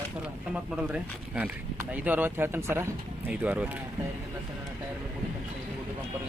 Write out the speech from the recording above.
Sir, 19 ಮಾಡಲ್ ರೀ. ಹಾಂ ರೀ. 5.60 ಹೇಳ್ತೇನೆ ಸರ್. 5.60. ಟೈರ್ ಇಲ್ಲ sir, tyre good condition ಐತಿ, ಗುಡ್ ಬಂಪರ್.